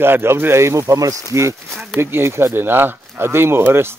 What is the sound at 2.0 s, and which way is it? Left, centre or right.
Speech, right.